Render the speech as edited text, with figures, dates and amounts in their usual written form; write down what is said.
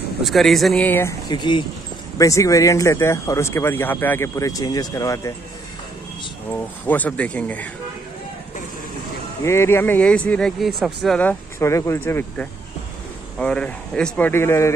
उसका रीज़न यही है क्योंकि बेसिक वेरिएंट लेते हैं और उसके बाद यहाँ पे आके पूरे चेंजेस करवाते हैं। सो वो सब देखेंगे। ये एरिया में यही सीन है कि सबसे ज़्यादा छोले कुलचे बिकते हैं और इस पर्टिकुलर।